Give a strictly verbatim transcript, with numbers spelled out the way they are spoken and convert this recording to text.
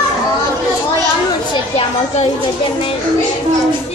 Ăla nu se cheamă, că îi vedem mereu.